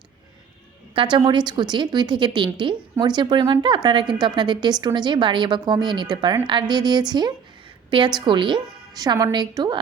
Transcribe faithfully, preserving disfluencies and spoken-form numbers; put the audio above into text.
কাঁচামরিচ কুচি দুই থেকে তিনটি। মরিচের পরিমাণটা আপনারা কিন্তু আপনাদের টেস্ট অনুযায়ী বাড়িয়ে বা কমিয়ে নিতে পারেন। আর দিয়ে দিয়েছি পেঁয়াজ কলি সামান্য একটু।